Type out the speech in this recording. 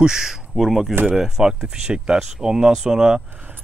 Kuş vurmak üzere farklı fişekler. Ondan sonra